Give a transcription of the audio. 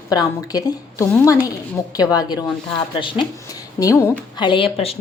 ಪ್ರಾಮುಖ್ಯತೆ ತುಂಬಾ ಮುಖ್ಯವಾಗಿರುವಂತಹ ಪ್ರಶ್ನೆ. ನೀವು ಹಳೆಯ ಪ್ರಶ್ನೆ.